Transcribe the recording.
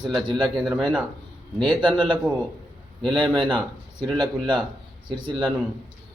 జిల్లా కేంద్రమైన నేతన్నలకు నిలయమైన సిరిలకుల్ల సిరిసిల్లను.